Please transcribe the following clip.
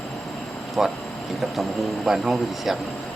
ทอดกินกับตำบักหุ่งบ้านเฮาคือสิแซ่บเนาะ